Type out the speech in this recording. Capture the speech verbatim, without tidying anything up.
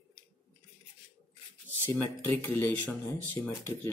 Symmetric relation है, symmetric.